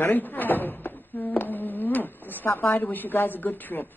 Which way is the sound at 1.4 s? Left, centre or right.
Left.